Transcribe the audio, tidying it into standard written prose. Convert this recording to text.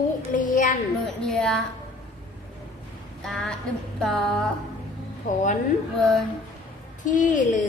ทุเรียน เรีย ตาดึบตอ ผล เวิน ที่เหลื